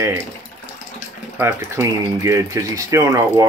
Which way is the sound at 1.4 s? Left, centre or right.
Centre.